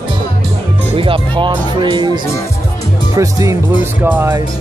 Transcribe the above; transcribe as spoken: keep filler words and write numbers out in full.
We got palm trees and pristine blue skies.